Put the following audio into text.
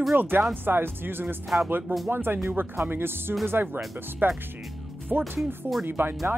The real downsides to using this tablet were ones I knew were coming as soon as I read the spec sheet. 1440 by